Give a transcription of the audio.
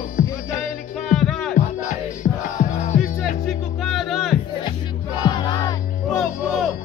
Mata ele, caralho. Mata ele, caralho. Isso é Chico, caralho. Isso é Chico, caralho. Pô, pô.